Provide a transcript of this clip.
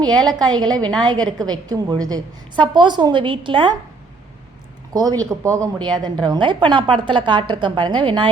ஏலக்காய்களை விநாயகருக்கு வைக்கும் பொழுது சப்போஸ் உங்கள் வீட்டில் கோவிலுக்கு போக முடியாதுன்றவங்க, இப்போ நான் படத்தில் காட்டிருக்கேன் பாருங்கள்,